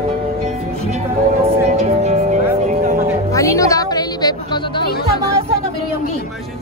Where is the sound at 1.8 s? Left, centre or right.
Right.